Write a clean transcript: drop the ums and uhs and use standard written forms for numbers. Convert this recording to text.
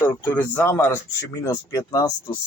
Który zamarzł przy minus 15.